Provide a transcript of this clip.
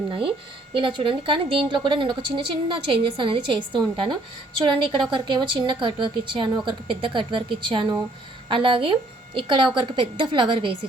ఉన్నాయి. ఇలా చూడండి. కానీ దీంట్లో కూడా నేను ఒక చిన్న చిన్న చేంజెస్ అనేది చేస్తూ ఉంటాను. చూడండి, ఇక్కడ ఒకరికేమో చిన్న కట్ వర్క్ ఇచ్చాను, ఒకరికి పెద్ద కట్ వర్క్ ఇచ్చాను. అలాగే ఇక్కడ ఒకరికి పెద్ద ఫ్లవర్ వేసి.